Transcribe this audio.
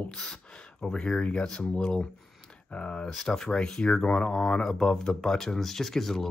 Over here, you got some little stuff right here going on above the buttons. Just gives it a little